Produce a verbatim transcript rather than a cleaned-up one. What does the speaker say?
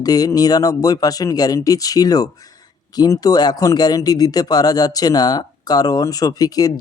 নিরানব্বই percent guarantee ছিল, কিন্তু এখন গ্যারেন্টি দিতে পারা যাচ্ছে না, কারণ শফিকের।